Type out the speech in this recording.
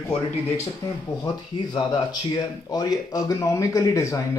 Quality देख सकते हैं बहुत ही ज़्यादा अच्छी है और ये अर्गोनॉमिकली डिज़ाइन।